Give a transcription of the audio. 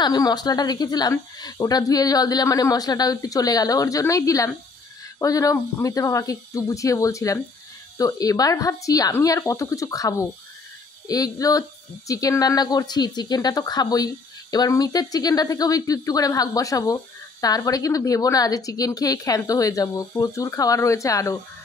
আমি মশলাটা রেখেছিলাম, ওটা ধুয়ে জল দিলাম, মানে মশলাটাও একটু চলে গেল, ওর জন্যই দিলাম। ওই জন্য মিতে বাবাকে একটু বুঝিয়ে বলছিলাম। তো এবার ভাবছি আমি আর কত কিছু খাবো, এইগুলো চিকেন রান্না করছি, চিকেনটা তো খাবোই, এবার মিতের চিকেনটা থেকেও একটু একটু করে ভাগ বসাবো। তারপরে কিন্তু ভেবো না যে চিকেন খেয়ে ক্ষান্ত হয়ে যাব, প্রচুর খাবার রয়েছে আরও।